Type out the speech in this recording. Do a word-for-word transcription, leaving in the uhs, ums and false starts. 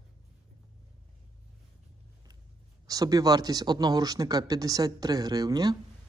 Собівартість одного рушника п'ятдесят три гривні.